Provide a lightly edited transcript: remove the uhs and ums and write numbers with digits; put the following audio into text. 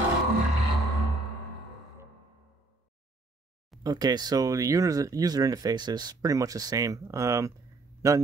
Okay, so the user interface is pretty much the same. Nothing